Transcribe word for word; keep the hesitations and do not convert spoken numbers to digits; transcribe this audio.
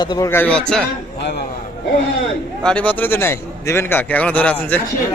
এত বড় গাড়ি বাচ্চা, পাটিপত্র তো নাই, দিবেন কাক? এখনো ধরে আছেন যে।